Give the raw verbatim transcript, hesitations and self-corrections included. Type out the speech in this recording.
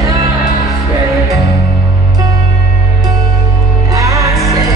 Afraid. I said.